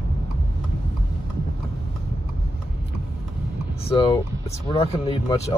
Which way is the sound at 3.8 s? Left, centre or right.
Centre.